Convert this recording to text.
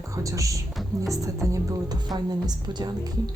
Chociaż niestety nie były to fajne niespodzianki.